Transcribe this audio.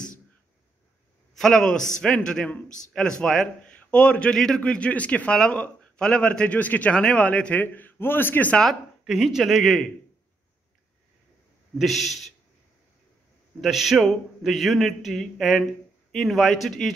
Followers went to them elsewhere. और जो leader quill, जो इसके फॉलोवर थे, जो इसके चाहने वाले थे, वो उसके साथ कहीं चले गए। They show the unity and invited each.